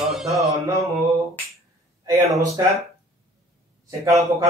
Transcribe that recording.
ଧନ ମୋ। ଆଜ୍ଞା ନମସ୍କାର। ସେକାଳ ପଖାଳ।